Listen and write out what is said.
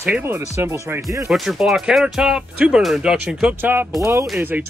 Table, it assembles right here. Butcher block countertop, two burner induction cooktop. Below is a